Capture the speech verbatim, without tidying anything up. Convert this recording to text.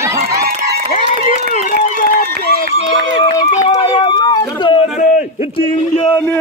Tim diani.